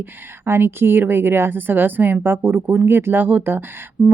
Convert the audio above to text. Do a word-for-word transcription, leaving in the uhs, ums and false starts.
आणि खीर वगैरे असं सगळा स्वयंपाक उरकून घेतला होता.